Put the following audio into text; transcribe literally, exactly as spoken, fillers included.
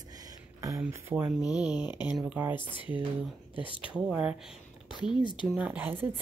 um, for me in regards to this tour, please do not hesitate.